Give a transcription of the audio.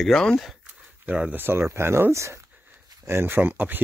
Ground, there are the solar panels, and from up here.